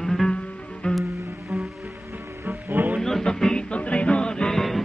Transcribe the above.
Unos ojitos traidores.